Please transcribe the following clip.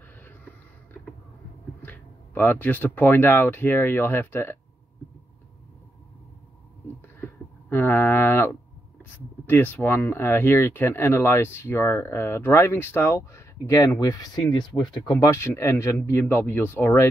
But just to point out here, you'll have to this one here, you can analyze your driving style. Again, we've seen this with the combustion engine BMWs already.